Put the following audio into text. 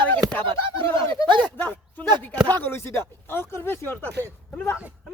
গেছে আবার। যা, সুন্দর দিকে যা। পাগল হইছি দা। অকর বেশি হরতাছে। আমি যা।